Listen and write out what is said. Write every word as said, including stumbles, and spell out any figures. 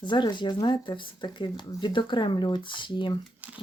Зараз я, знаєте, все-таки відокремлю ці.